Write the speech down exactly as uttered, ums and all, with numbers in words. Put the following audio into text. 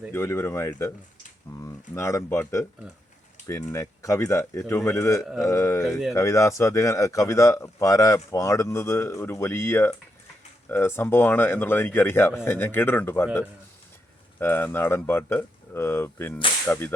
ജോലിപരമായിട്ട് ഉം, നാടൻ പാട്ട്, പിന്നെ കവിത ഏറ്റവും വലുത്. ആ, കവിതാസ്വാദകൻ, കവിത പാരാ പാടുന്നത് ഒരു വലിയ ആ, സംഭവമാണ് എന്നുള്ളത് എനിക്കറിയാം. ഞാൻ കേട്ടിട്ടുണ്ട് പാട്ട്, ആ, നാടൻ പാട്ട്, ആ, പിന്നെ കവിത.